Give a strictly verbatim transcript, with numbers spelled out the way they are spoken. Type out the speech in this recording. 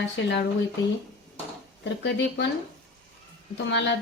असे लाडू होते. तर कधी पण तुम्हाला.